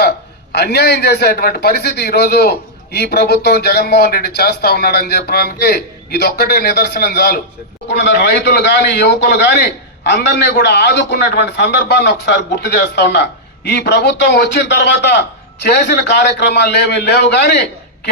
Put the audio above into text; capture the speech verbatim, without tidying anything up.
అన్యాయం చేసేటువంటి పరిస్థితి ఈరోజు ఈ ప్రభుత్వం జగన్మోహన్ రెడ్డి చేస్తా ఉన్నాడని చెప్పడానికి ఇది ఒక్కటే నిదర్శనం చాలు. రైతులు కానీ యువకులు కానీ అందరినీ కూడా ఆదుకున్నటువంటి సందర్భాన్ని ఒకసారి గుర్తు చేస్తా ఉన్నా. ఈ ప్రభుత్వం వచ్చిన తర్వాత చేసిన కార్యక్రమాలు ఏమీ లేవు కానీ.